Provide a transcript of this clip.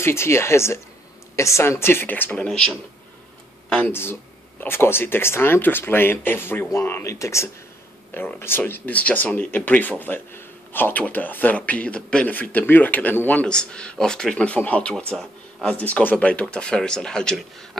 It here has a scientific explanation, and of course it takes time to explain everyone. It takes so it's just only a brief of the hot water therapy, the benefit, the miracle and wonders of treatment from hot water as discovered by Dr. Faris Al-Hajri.